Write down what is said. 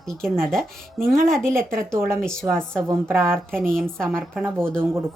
അർപ്പിക്കുന്നത്. നിങ്ങൾ അതിൽ എത്രത്തോളം വിശ്വാസവും പ്രാർത്ഥനയും സമർപ്പണബോധവും കൊടുക്കും.